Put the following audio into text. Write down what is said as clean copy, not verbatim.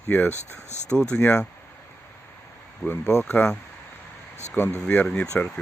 Jest studnia głęboka, skąd wierni czerpią.